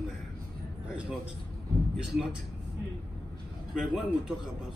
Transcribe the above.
Naira. That is not, it's nothing. But when we talk about